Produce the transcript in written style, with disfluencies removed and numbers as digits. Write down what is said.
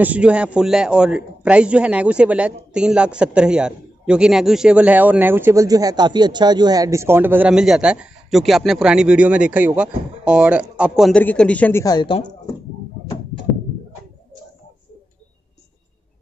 जो है फुल है और प्राइस जो है नेगोशिएबल है 3,70,000, जो कि नेगोशिएबल है। और नेगोशिएबल जो है काफ़ी अच्छा जो है डिस्काउंट वगैरह मिल जाता है, जो कि आपने पुरानी वीडियो में देखा ही होगा। और आपको अंदर की कंडीशन दिखा देता हूँ।